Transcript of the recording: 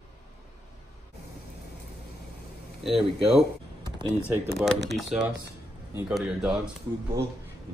There we go. Then you take the barbecue sauce and you go to your dog's food bowl.